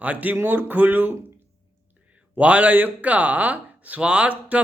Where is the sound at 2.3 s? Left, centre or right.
Centre.